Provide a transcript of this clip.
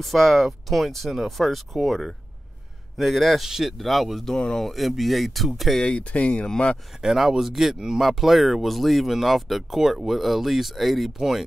5 points in the first quarter. Nigga, that shit that I was doing on NBA 2K18, and I was getting, my player was leaving off the court with at least 80 points.